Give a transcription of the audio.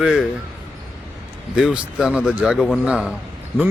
ದೇವಸ್ಥಾನದ ಜಾಗವನ್ನ.